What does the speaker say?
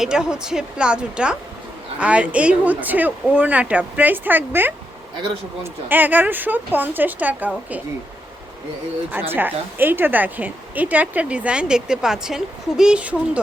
এটা হচ্ছে প্লাজোটা আর এই হচ্ছে ওড়নাটা। প্রাইস থাকবে 1150। 1150 টাকা। ওকে। জি। আচ্ছা, এইটা দেখেন, এটা একটা ডিজাইন দেখতে পাচ্ছেন, খুবই সুন্দর।